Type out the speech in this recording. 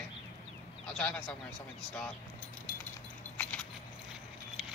I'll try to find somewhere, something to stop.